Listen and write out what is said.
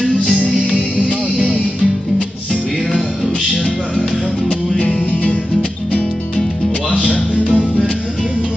لوسي صغيرة وشابة خمورية وعشقت.